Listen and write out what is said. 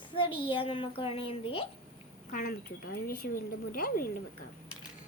ചെയ്യാം. നമുക്ക് വേണമെങ്കിൽ എന്ത് ചെയ്യാം, കാണാൻ പറ്റും കേട്ടോ. അതിന് ശേഷം വീണ്ടും പുതിയ വീണ്ടും വെക്കാം.